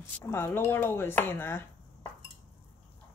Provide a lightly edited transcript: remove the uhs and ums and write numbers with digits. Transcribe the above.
咁啊撈一撈佢先啊。